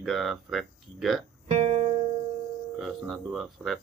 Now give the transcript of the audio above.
3 fret 3 ke senar 2 fret.